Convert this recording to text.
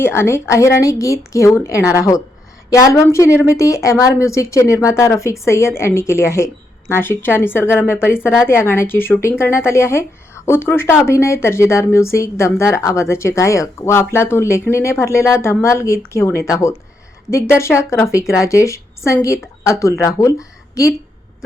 अनेक अहिराणी गीत घेऊन येणार आहोत. या अल्बमची निर्मिती MR म्युझिकचे निर्माता रफिक सय्यद यांनी केली आहे. नाशिकच्या निसर्गरम्य परिसरात या गाण्याची शूटिंग करण्यात आली आहे. उत्कृष्ट अभिनय, दर्जेदार म्युझिक, दमदार आवाजाचे गायक व अफलातून लेखणीने भरलेला धम्माल गीत घेऊन येत आहोत. दिग्दर्शक रफिक राजेश, संगीत अतुल राहुल, गीत.